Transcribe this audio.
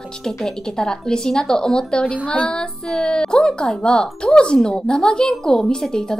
聞けていけたら嬉しいなと思っております。今回は当時の生原稿を見せていただ